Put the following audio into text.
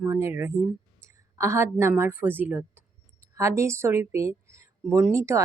রহিম। আহাদনামার ফজিলত। হাদিস শরীফে বর্ণিত।